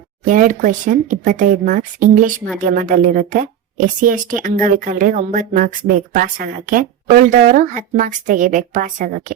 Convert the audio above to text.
ಎರಡು question 25 marks, English ಮಾಧ್ಯಮದಲ್ಲಿರುತ್ತೆ. SC, ST, ಅಂಗವಿಕಲರಿಗೆ 9 marks ಬೇಕು ಪಾಸ್ ಆಗಕ್ಕೆ. ಉಳ್ದವರು 10 ಮಾರ್ಕ್ಸ್ ತೆಗಿಬೇಕು ಪಾಸ್ ಆಗಕ್ಕೆ.